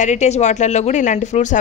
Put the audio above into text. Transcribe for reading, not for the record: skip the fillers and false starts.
Heritage వాటిలలో కూడా ఇలాంటి ఫ్రూట్స్.